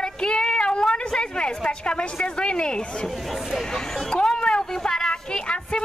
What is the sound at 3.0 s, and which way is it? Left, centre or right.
Speech, centre.